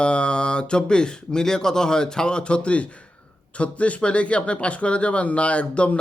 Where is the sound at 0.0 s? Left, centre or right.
Left.